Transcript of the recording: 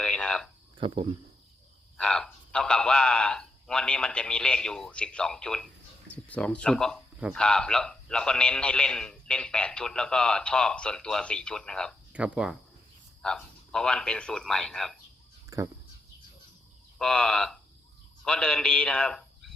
ยนะครับ ครับผม ครับ เท่ากับว่างวดนี้มันจะมีเลขอยู่12ชุด 12ชุด แล้วก็ ครับ ครับ แล้วเราก็เน้นให้เล่นเล่น8ชุด แล้วก็ชอบส่วนตัว4ชุดนะครับ ครับพ่อ ครับ เพราะว่ามันเป็นสูตรใหม่นะครับ ครับ ก็เดินดีนะครับ